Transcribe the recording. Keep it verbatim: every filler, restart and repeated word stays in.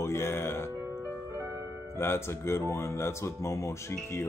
Yeah. That's a good one. That's with Momoshiki.